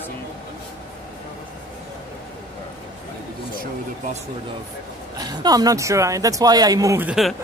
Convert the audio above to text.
I didn't show the password of. No, I'm not sure. That's why I moved.